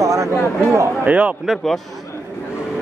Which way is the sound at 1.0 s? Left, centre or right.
Right.